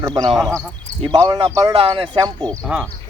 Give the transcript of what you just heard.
બનાવવાનો. એ બાવળના પરડા અને શેમ્પુ. હા.